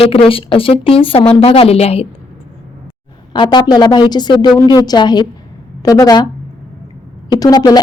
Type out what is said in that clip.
एक रेष असे तीन समान भाग आलेले आहेत. आता आपल्याला बाहीचे सेप देऊन घ्यायचे आहेत. तर बघा, इथून आपल्याला.